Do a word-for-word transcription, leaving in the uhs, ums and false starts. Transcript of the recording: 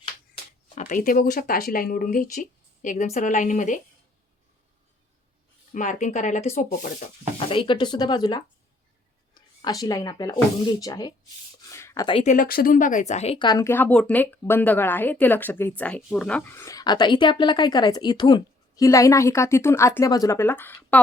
आता इथे बघू शकता, अशी लाईन ओढून घ्यायची एकदम सरळ लाईनीमध्ये. मार्किंग करायला ते सोपं पडतं. आता इकडच्या सुद्धा बाजूला अशी लाईन आपल्याला ओढून घ्यायची आहे. आता इथे लक्ष देऊन बघायचं आहे, कारण की हा बोटनेक बंद गळा आहे, ते लक्षात घ्यायचं आहे पूर्ण. आता इथे आपल्याला काय करायचं, इथून ही लाईन आहे का तिथून आतल्या बाजूला आपल्याला पाव.